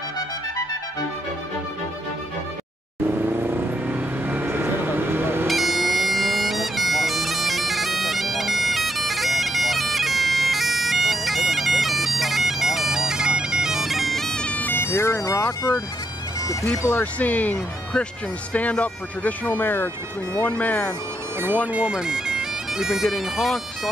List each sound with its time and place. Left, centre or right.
3.3 s vehicle: right
5.5 s bagpipes: centre; by 15.5 s left
16.8 s speech: centre
21.7 s speech: centre